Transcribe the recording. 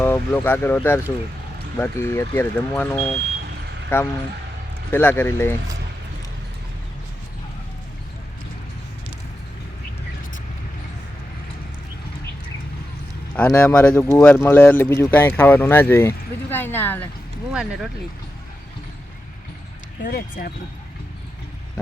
Block આગળ વધારશું. બાકી અત્યારે જમવાનું કામ પહેલાં કરી લઈએ. અને અમારે જો ગુવાર મળે એટલે બીજું કાંઈ ખાવાનું ના જોઈએ. બીજું કાંઈ ના હાલે, ગુવાર ને રોટલી ફેવરેટ છે આપણું.